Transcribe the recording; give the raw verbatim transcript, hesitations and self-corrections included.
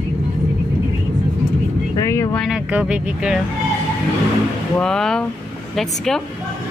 Where you wanna go, baby girl? Wow. Let's go.